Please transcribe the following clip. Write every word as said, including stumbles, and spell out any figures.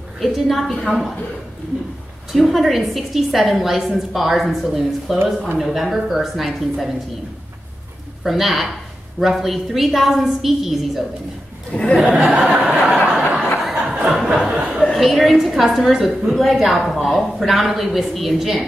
It did not become one. two hundred sixty-seven licensed bars and saloons closed on November first, nineteen seventeen. From that, roughly three thousand speakeasies opened, catering to customers with bootlegged alcohol, predominantly whiskey and gin.